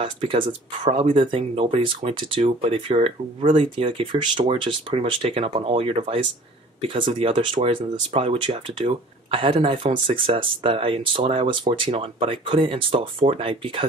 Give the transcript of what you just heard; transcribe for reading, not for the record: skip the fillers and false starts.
Because it's probably the thing nobody's going to do, but if you're really, like, if your storage is pretty much taken up on all your device because of the other storage, then this is probably what you have to do. I had an iPhone 6s that I installed iOS 14 on, but I couldn't install Fortnite because